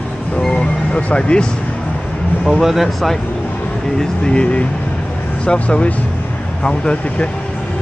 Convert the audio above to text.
So looks like this. Over that side is the self-service counter ticket.